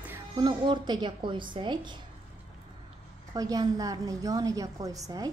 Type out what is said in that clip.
Buni o'rtaga qo'ysak, qolganlarni yoniga qo'ysak.